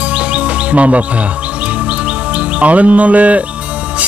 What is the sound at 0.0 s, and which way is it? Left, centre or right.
Chirp, right.